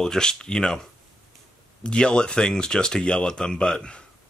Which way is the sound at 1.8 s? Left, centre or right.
Left.